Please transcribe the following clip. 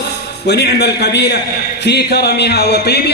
ونعم القبيلة في كرمها وطيبها.